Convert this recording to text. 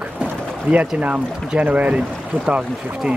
Vietnam, January 2015.